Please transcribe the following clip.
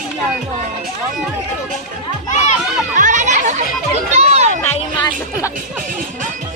Tayo.